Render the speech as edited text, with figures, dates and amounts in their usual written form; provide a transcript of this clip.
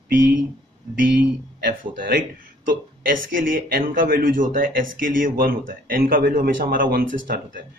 PDF होता है, right. तो S के लिए n का वैल्यू जो होता है, S के लिए 1 होता है, n का वैल्यू हमेशा हमारा 1 से स्टार्ट होता है।